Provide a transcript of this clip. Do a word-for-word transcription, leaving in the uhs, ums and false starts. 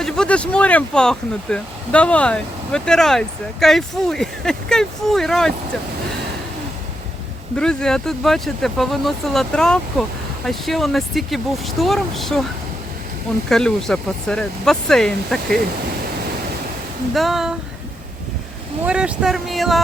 Будеш морем пахнути. Давай, витирайся, кайфуй, кайфуй, Растя. Друзі, а тут, бачите, повиносила травку, а ще у настільки був шторм, що он калюжа посеред, басейн такий. Да, море шторміло.